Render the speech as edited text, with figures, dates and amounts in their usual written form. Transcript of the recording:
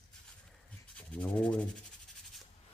Sitten noin.